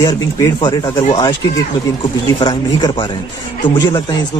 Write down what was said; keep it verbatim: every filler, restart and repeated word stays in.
Are being paid for it. अगर वो आज के डेट में भी इनको बिजली फराहम नहीं कर पा रहे हैं, तो मुझे लगता है इसको।